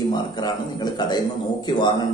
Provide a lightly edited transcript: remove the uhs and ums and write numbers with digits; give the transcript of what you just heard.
മാർക്കറാണ്. നിങ്ങൾ കടയിൽ നിന്ന് നോക്കി വാങ്ങേണ്ട.